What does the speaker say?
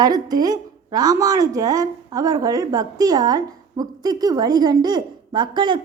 கருத்து: இராமானுஜர் அவர்கள் பக்தியால் முக்திக்கு வழிகண்டு மக்களுக்கு.